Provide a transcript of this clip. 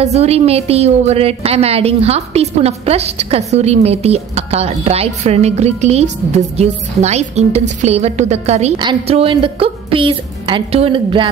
Kasoori methi over it. I'm adding half teaspoon of crushed kasoori methi, aka dried fenugreek leaves. This gives nice intense flavor to the curry. And throw in the cooked peas and 200 grams